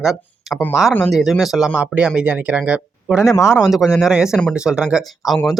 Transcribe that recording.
அப்போ மாறன் வந்து எதுவுமே சொல்லாமல் அப்படியே அமைதியாக நிற்கிறாங்க. உடனே மாறன் வந்து கொஞ்சம் நேரம் யோசனை பண்ணிட்டு சொல்கிறாங்க, அவங்க வந்து.